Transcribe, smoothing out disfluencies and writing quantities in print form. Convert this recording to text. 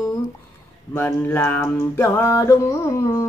Mình làm cho đúng.